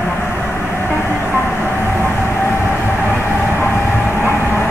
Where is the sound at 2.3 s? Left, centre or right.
Left.